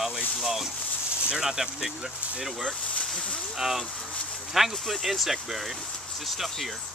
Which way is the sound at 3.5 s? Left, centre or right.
Centre.